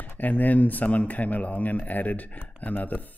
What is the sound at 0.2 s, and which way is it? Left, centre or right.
Speech, left.